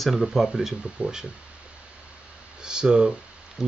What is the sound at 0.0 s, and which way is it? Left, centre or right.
Speech, centre.